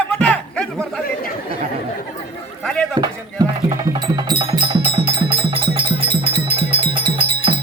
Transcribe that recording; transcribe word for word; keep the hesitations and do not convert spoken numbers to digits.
போட்டு கைது போற தாலி. தலையை தான் போச்சு எனக்கு.